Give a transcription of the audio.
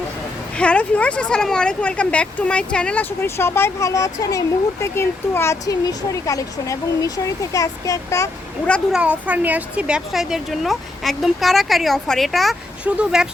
Hello viewers, আসসালামু আলাইকুম, welcome back to my channel. আশা করি সবাই ভালো আছেন। এই মুহূর্তে কিন্তু আছি মিশরি কালেকশন এবং মিশরি থেকে আজকে একটা উড়াধুরা অফার নিয়ে আসছি ব্যবসায়ীদের জন্য, একদম কারাকারি অফার। এটা শুধু ব্যবসা।